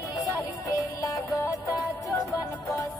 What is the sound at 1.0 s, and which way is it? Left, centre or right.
Music, left.